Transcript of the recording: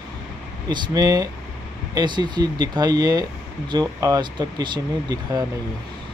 इसमें ऐसी चीज़ दिखाई है जो आज तक किसी ने दिखाया नहीं है।